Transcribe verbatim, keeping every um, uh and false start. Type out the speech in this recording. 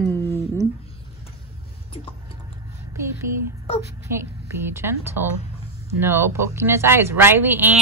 Mm. Baby. Hey, be gentle. No poking his eyes. Riley.